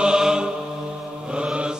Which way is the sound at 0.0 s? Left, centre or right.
Centre.